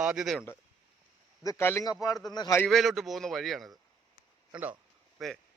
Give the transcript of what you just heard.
സാധ്യതയുണ്ട്. ഇത് കല്ലിങ്ങപ്പാടത്ത് നിന്ന് ഹൈവേയിലോട്ട് പോകുന്ന വഴിയാണിത്. കണ്ടോ?